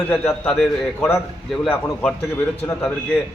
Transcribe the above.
যা তাদের করার, যেগুলো এখনও ঘর থেকে বেরোচ্ছে না তাদেরকে।